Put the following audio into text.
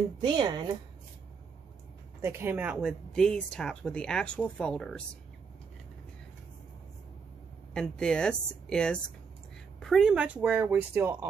And then they came out with these types with the actual folders. And this is pretty much where we still